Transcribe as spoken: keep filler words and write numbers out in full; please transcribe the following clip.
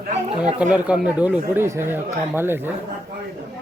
અહીંયા કલર કામની ડોલું પડી છે, અહીંયા કામ હાલે છે.